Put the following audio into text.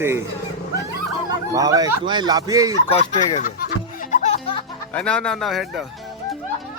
বাবা, একটু লাফিয়েই কষ্ট হয়ে গেছে। না না না, হেড দাও।